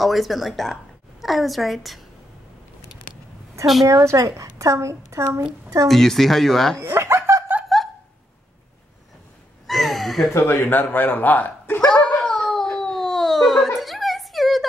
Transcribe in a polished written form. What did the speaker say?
Always been like that. I was right. Tell me I was right. Tell me, tell me, tell me. You see how you act? You can tell that you're not right a lot. Oh, did you guys hear